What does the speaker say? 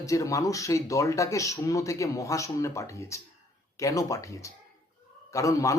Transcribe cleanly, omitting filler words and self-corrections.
রাজ্যের মানুষ সেই দলটাকে শূন্য থেকে মহাশূন্যে পাঠিয়েছে। কেন পাঠিয়েছে? কারণ মানুষ।